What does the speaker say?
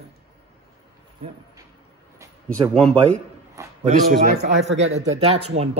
Yep. You said one bite? Well, this was one. I forget that that's one